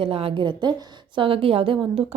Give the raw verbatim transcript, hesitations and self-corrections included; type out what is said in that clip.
ಎಲ್ಲ ಆಗಿರುತ್ತೆ. ಸೊ ಹಾಗಾಗಿ ಯಾವುದೇ ಒಂದು.